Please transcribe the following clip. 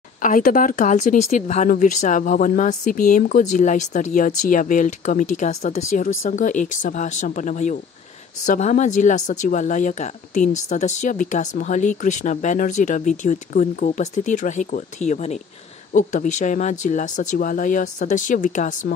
आइतबार कालचिनी स्थित भानु बिर्सा भवनमा सीपीएमको जिल्ला स्तरीय चिया बेल्ट कमिटिका सदस्यहरूसँग एक सभा सम्पन्न भयो। सभामा जिल्ला सचिवालयका 3 सदस्य विकास महली, कृष्ण ब्यानर्जी र विद्युत गुणको उपस्थिति रहेको थियो भने उक्त विषयमा जिल्ला सचिवालय सदस्य विकास।